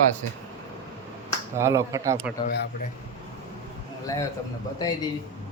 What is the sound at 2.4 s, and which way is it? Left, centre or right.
Speech, left.